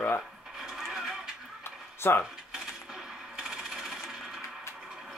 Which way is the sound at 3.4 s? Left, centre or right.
Centre.